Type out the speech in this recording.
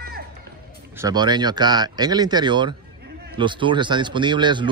Salvadoreño acá en el interior. Los tours están disponibles.